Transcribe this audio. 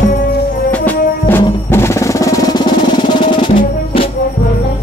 (no speech)